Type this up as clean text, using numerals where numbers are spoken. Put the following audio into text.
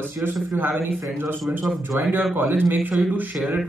Year. So if you have any friends or students who have joined your college, make sure you do share it.